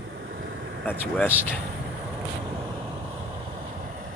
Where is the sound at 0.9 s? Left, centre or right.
Centre.